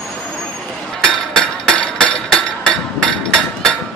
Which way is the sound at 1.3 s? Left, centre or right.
Centre.